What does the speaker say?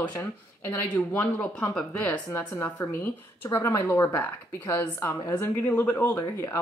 Lotion, and then I do one little pump of this, and that's enough for me to rub it on my lower back because as I'm getting a little bit older, yeah,